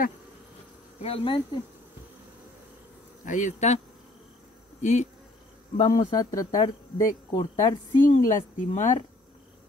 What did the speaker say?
Realmente ahí está. Y vamos a tratar de cortar sin lastimar.